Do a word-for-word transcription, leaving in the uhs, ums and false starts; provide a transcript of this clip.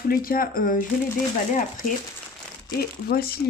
Tous les cas, euh, je vais les déballer après. Et voici.